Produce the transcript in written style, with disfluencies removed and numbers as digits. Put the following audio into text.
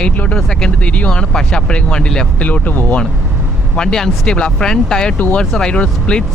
റൈറ്റിലോട്ട് ഒരു സെക്കൻഡ് തിരിയുവാണ്, പക്ഷെ അപ്പോഴേക്കും വണ്ടി ലെഫ്റ്റിലോട്ട് പോവാണ്. വണ്ടി അൺസ്റ്റേബിൾ. ആ front tyre towards റൈറ്റോട്ട് split.